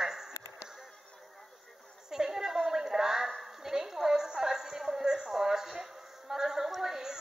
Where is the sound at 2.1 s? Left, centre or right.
Centre.